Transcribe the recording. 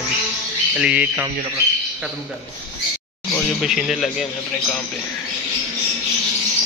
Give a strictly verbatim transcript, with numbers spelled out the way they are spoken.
पहले ये काम जो अपना ख़त्म कर लें। और ये मशीनें लगे हुए अपने काम पे।